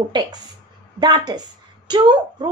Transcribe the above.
X, that is 2 root.